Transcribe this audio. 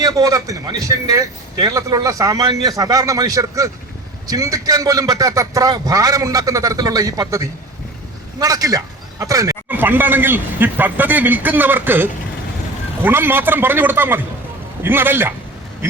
ബോധത്തിന് മനുഷ്യന്റെ, കേരളത്തിലുള്ള സാമാന്യ സാധാരണ മനുഷ്യർക്ക് ചിന്തിക്കാൻ പോലും പറ്റാത്തത്ര ഭാരമുണ്ടാക്കുന്ന തരത്തിലുള്ള ഈ പദ്ധതി നടക്കില്ല. അത്ര തന്നെ. കാരണം പണ്ടാണെങ്കിൽ ഈ പദ്ധതി വിൽക്കുന്നവർക്ക് ഗുണം മാത്രം പറഞ്ഞു കൊടുത്താൽ മതി. ഇന്നതല്ല.